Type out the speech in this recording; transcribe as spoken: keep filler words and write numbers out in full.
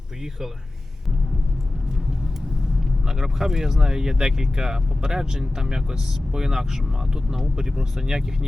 Поїхали. На Grubhub, я знаю, є декілька попереджень, там якось по-інакшому, а тут на Uber просто ніяких.